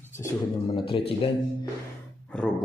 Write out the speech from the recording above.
Це сьогодні в мене третій день роботи.